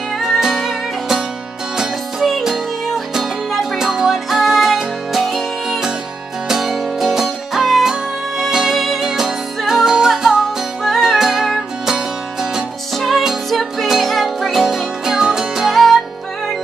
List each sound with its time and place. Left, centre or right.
0.2 s music: centre